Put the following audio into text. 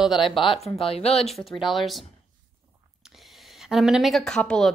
That I bought from Value Village for $3. And I'm gonna make a couple of